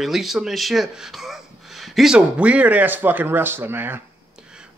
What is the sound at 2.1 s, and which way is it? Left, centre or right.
A man's voice, centre.